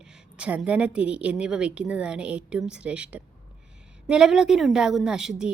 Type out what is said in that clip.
ചന്ദനത്തിരി എന്നിവ വയ്ക്കുന്നതാണ് ഏറ്റവും ശ്രേഷ്ഠം. നിലവിളക്കിനുണ്ടാകുന്ന അശുദ്ധി.